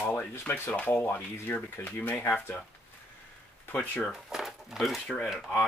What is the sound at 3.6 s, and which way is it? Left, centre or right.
Speech, left.